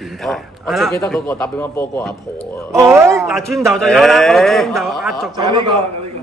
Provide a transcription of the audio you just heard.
變態。我最記得嗰個打乒乓波嗰個阿婆啊。哎，嗱，轉頭就有啦，我哋轉頭壓軸講嗰個。